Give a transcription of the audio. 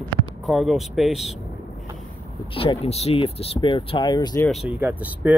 Cargo space. We'll check and see if the spare tire is there. So you got the spare.